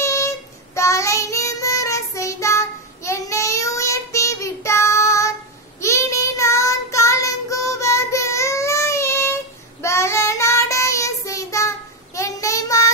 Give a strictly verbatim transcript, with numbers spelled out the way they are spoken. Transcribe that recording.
தலை நிமிர செய்தார், என்னை உயர்த்தி விட்டார். இனி நான் கலங்குவதில்லையே, பலனடைய செய்தார் என்னை.